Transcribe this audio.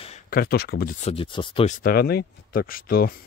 Картошка будет садиться с той стороны, так что.